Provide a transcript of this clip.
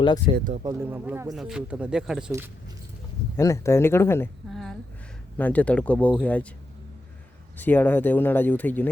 લાગશે તો પબ્લિકમાં બ્લોગ બનાવશું, તમને દેખાડશું, હે ને? તો એ નીકળવું હે ને? હા. ના, જો તડકો બહુ છે આજ. શિયાળો હોય તો ઉનાળા જેવું થઈ ગયું.